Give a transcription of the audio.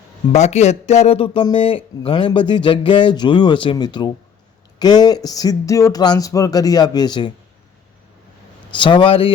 બાકી અત્યારે તો તમે ઘણી બધી જગ્યાએ જોયું હશે મિત્રો કે સીધીઓ ટ્રાન્સફર કરી આપે છે. સવારી.